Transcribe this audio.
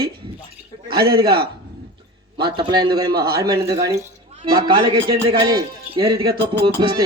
అదేదిగా మా తప్పలేందుకు కానీ, మా హార్మోన్ ఎందుకు కానీ, మా కాళ్ళకి ఎందుకు కానీ ఏ రీతిగా తప్పు ఒప్పిస్తే.